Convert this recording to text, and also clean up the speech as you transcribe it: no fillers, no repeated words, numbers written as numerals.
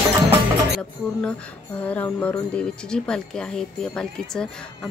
मंदिराला पूर्ण राऊंड मारून देवीची जी पालखी आहे ते पालखीचं.